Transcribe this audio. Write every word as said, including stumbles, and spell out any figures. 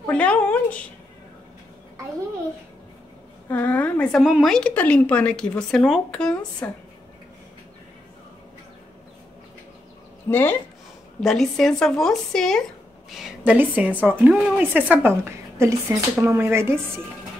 Olha onde? Aí. Ah, mas a mamãe que tá limpando aqui, você não alcança. Né? Dá licença você. Dá licença, ó. Não, não, isso é sabão. Dá licença que a mamãe vai descer.